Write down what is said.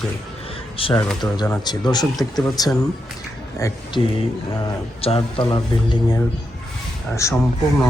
স্বাগত জানাচ্ছি। দর্শক, দেখতে পাচ্ছেন একটি চারতলা বিল্ডিংয়ের সম্পূর্ণ।